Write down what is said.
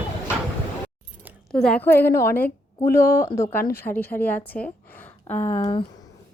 তো দেখো এখানে অনেকগুলো দোকান সারি সারি আছে।